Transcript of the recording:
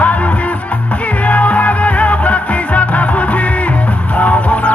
Vale o risco que eu lá ganhou pra quem já tá fudido. Não vou.